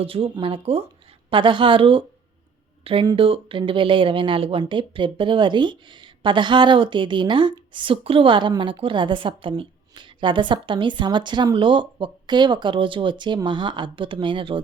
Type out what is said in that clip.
రోజు మనకు 16/2/2024 అంటే ఫిబ్రవరి 16వ తేదీన శుక్రవారం మనకు రథసప్తమి. రథసప్తమి సంవత్సరంలో ఒకే ఒక రోజు వచ్చే మహా అద్భుతమైన రోజు.